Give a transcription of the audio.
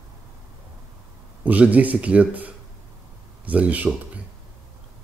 Уже 10 лет за решеткой.